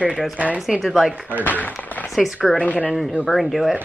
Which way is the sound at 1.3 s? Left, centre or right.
Left.